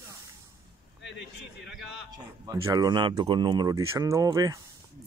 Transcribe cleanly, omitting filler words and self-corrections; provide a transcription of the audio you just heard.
Giallonardo con numero 19.